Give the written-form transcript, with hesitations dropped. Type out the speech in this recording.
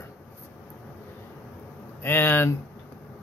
And